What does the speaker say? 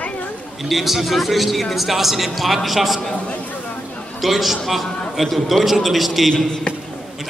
Indem sie für Flüchtlinge, wenn es da sind, in Patenschaften Deutschunterricht geben. Und